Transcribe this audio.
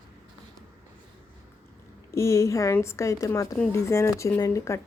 ఈ హ్యాండ్స్కి అయితే మాత్రం డిజైన్ వచ్చిందండి. కట్.